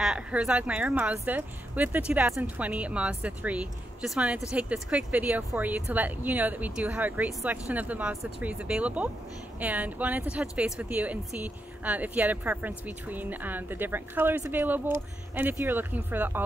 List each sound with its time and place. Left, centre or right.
0.0 s a woman's voice: centre